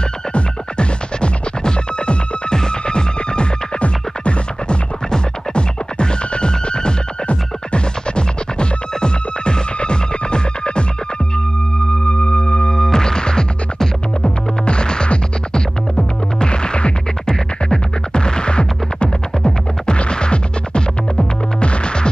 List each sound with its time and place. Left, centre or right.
0.3 s music: left
3.8 s music: left
12.1 s music: left
12.7 s music: left